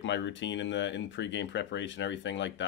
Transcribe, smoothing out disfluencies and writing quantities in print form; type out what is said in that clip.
My routine in pregame preparation, everything like that.